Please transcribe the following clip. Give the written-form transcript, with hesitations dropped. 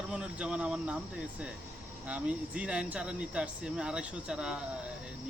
মনিরুজ্জামান আমার নাম, ঠিক আছে। আমি G9 চারা নিতে আসছি, আমি 250 চারা।